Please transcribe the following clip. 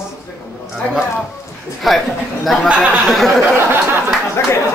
はい、泣きません。